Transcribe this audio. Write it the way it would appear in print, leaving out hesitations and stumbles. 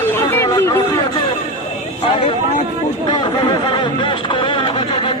Trophy ଅଛେ। ଆଉ best choreographer.